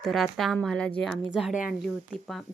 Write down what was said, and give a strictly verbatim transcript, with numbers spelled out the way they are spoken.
तर आता आम्हाला जे आम्ही झाडे आणली होती पा.